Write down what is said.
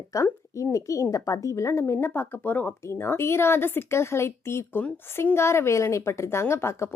வணக்கம். இன்னைக்கு இந்த பதிவில் நம்ம என்ன பார்க்க போறோம் அப்படின்னா, தீராத சிக்கல்களை தீர்க்கும் சிங்கார வேலனை பற்றி தாங்க பார்க்க.